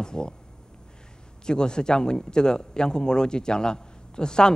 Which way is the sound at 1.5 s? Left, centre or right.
Left.